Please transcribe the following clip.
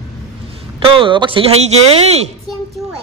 Trời ơi, bác sĩ hay ghê.